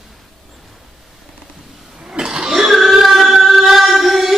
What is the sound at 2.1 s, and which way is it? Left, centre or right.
Chuckle, centre.